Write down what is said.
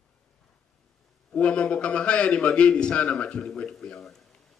Huwa mambo kama haya ni mageni sana machoni mwetu kuyaona.